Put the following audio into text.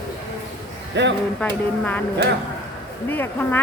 เดินไปเดินมาเหนื่อย เรียกทำไม